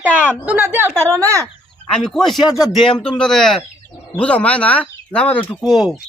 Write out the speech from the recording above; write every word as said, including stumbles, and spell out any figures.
তোমরা দেয়াল তারো না। আমি কইছি আর যে দেম তোমরা বুঝো মায় না, আমার একটু কো।